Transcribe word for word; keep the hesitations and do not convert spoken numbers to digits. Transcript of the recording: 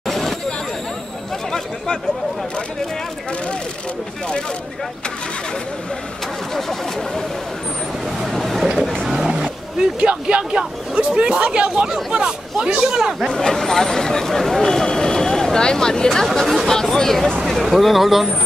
क्या क्या क्या स्पीड से गया, वो भी ऊपर आ, वो भी ऊपर आ। गाय मारी है ना, तभी पास ही है। Hold on, hold on.